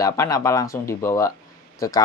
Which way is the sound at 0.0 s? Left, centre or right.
Centre.